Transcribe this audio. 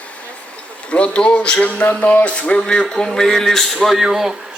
Продовжив на нас велику милість Твою.